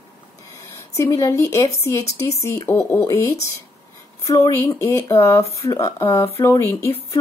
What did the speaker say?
Similarly, FCH3COOH, fluorine, if